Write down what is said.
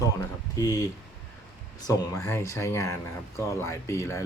นะครับที่ ส่งมาให้ใช้งานนะครับ ก็หลายปีแล้ว